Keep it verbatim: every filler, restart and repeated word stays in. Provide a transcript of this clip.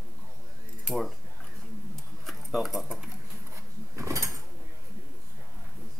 Ford. Belt buckle.